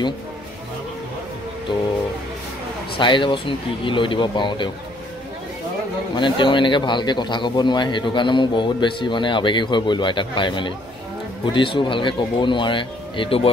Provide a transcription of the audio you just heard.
দিওঁ। তো চাই যাবচোন কি কি লৈ দিব পাৰোঁ তেওঁক। মানে তেওঁ এনেকৈ ভালকৈ কথা ক'ব নোৱাৰে, সেইটো কাৰণে মোৰ বহুত বেছি মানে আৱেগিক হৈ পৰিলোঁ আইতাক পাই মেলি। সুধিছোঁ, ভালকৈ ক'বও নোৱাৰে এইটো।